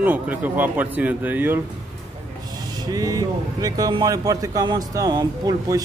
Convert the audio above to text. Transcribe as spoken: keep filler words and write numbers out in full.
Nu cred că va aparține de el. Și cred că în mare parte cam asta am. Am pulpă.